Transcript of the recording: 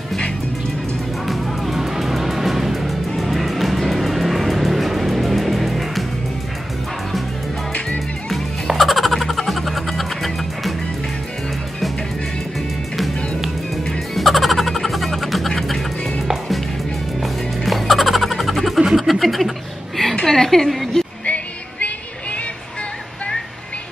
Wala energy.